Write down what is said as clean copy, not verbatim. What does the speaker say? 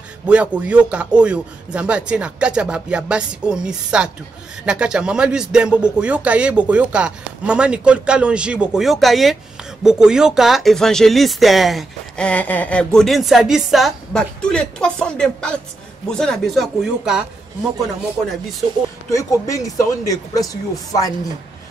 Boya koyoka oyo Nzambe atie na kati ya basi oyo misato. Na kati ya Mama Louise Dembo, bokoyoka ye, bokoyoka Mama Nicole Kalonji, bokoyoka ye, bokoyoka évangéliste Godin Sadisa, ba tous les trois femmes d'impact. Boza na besoin ya koyoka moko na moko na biso. Toyei kobengisa yo ndeko place yo ofandi.